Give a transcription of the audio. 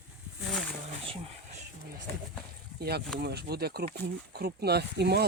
Бачимо, що у нас тут. Як думаєш, буде крупна і мала?